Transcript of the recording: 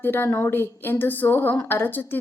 ನೋಡಿ ಎಂದು ಸೋಹಮ್ ಅರಚುತ್ತಿದ್ದ.